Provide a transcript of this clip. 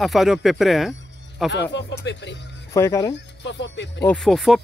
A fadon pepre, hè? Fofo pepre. Fa yu kari en? Fofo pepre. O, fofo.